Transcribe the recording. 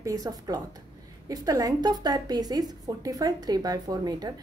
Piece of cloth. If the length of that piece is 45 3/4 meter,